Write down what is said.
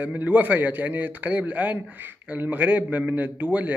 من الوفيات. يعني تقريبا الآن المغرب من الدول.